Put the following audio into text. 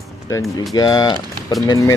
Dan juga permen.